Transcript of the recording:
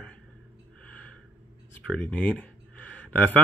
It's pretty neat. Now I found